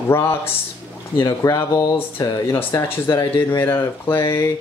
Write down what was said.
Rocks, you know, gravels to, you know, statues that I did made out of clay.